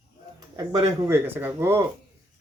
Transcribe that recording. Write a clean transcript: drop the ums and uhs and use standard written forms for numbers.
একবারে হুকে গেছে কাকু।